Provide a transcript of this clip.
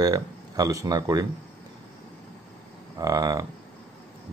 আলোচনা কৰিম।